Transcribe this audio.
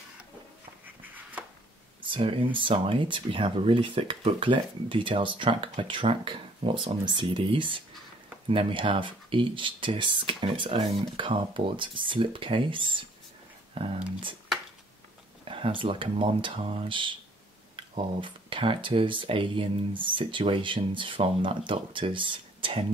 So inside we have a really thick booklet, details track by track what's on the CDs. And then we have each disc in its own cardboard slipcase, and it has like a montage of characters, aliens, situations from that Doctor's 10